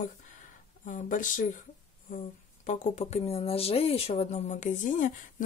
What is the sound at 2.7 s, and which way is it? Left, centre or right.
A woman's voice, left.